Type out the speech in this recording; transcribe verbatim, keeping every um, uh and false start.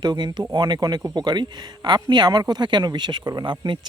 কিন্তু অনেক অনেক উপকারী। আপনি আমার কথা কেন বিশ্বাস করবেন? আপনি।